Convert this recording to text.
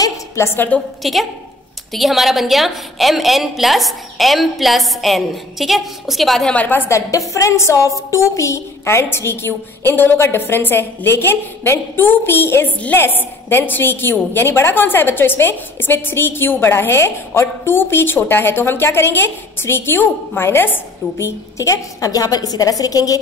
Plus कर दो, ठीक है। तो ये हमारा बन गया mn plus m plus n, ठीक है। उसके बाद है हमारे पास the difference of 2p and 3q, इन दोनों का डिफरेंस है, लेकिन when 2p is less than 3q, यानी बड़ा कौन सा है बच्चों इसमें, इसमें 3q बड़ा है और 2p छोटा है, तो हम क्या करेंगे 3q minus 2p, ठीक है। हम यहाँ पर इसी तरह से लिखेंगे।